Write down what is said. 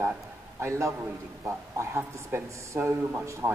That I love reading, but I have to spend so much time.